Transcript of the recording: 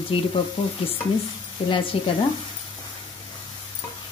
జీడిపప్పు, కిస్మిస్, ఇలాచీ కదా.